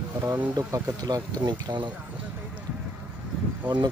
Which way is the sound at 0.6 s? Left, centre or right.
Right.